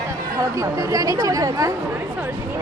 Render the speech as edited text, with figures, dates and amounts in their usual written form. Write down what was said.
ভারত মাতা। বোঝা যাচ্ছে।